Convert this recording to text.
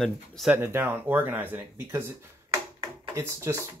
Setting it down, organizing it, because it's just